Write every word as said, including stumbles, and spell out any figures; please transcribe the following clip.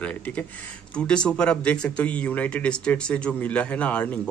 रहा है, ठीक है। टुडे ऊपर आप देख सकते हो यूनाइटेड स्टेट से जो मिला है ना अर्निंग।